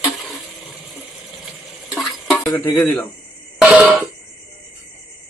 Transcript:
ঢেকে দিলাম।